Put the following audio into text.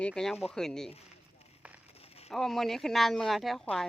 นี่ก็ยังบ่ขึ้นอีก โอ้ มื้อนี้คือนานเมือแท้ควาย